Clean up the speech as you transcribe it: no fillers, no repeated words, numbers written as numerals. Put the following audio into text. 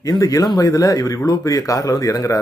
இந்த இளம் வயதுல இவர் இவ்வளவு பெரிய கார்ல வந்து இறங்குறாரு.